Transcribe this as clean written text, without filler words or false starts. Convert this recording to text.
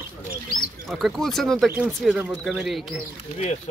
А какую цену таким цветом вот канарейки? Две.